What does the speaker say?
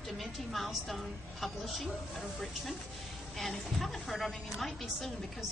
Dementi Milestone Publishing out of Richmond. And if you haven't heard of him, you might be soon because